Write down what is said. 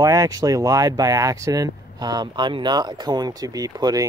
I actually lied by accident. I'm not going to be putting